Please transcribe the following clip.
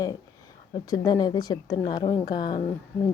వచ్చుద్దని అయితే చెప్తున్నారు. ఇంకా.